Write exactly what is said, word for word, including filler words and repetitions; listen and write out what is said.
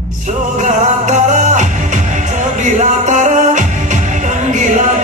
Chhobila Tara, Rangila.